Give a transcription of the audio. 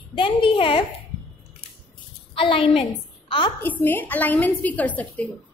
Then we have alignments. आप इसमें alignments भी कर सकते हो।